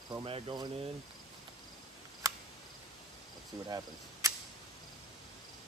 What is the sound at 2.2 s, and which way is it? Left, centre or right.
Cricket, centre.